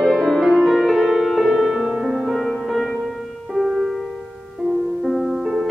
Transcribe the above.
(no speech)